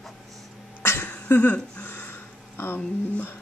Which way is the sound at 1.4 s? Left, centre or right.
Left.